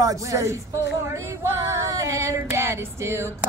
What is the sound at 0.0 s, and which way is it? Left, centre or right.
Female singing, right.